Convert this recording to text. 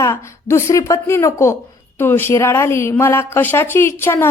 दुसरी पत्नी नको. तुळशी रडाली, मला कशाची इच्छा नाही.